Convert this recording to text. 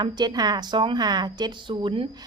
375 2570